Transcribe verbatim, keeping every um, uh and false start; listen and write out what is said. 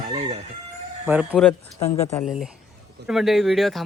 भरपूरच तंगत आलेले. मंडळी, व्हिडिओ थांब.